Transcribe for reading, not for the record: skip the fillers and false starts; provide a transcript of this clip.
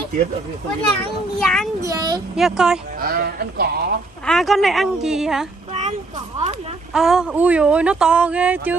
Con này ăn gì, ăn gì? Ra coi. À, ăn cỏ. À, con này ăn gì hả? Con ăn cỏ hả? Ờ, ui ôi, nó to ghê chưa?